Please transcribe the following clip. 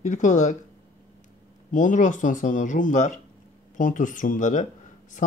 İlk olarak Mondros'tan sonra Rumlar, Pontus Rumları.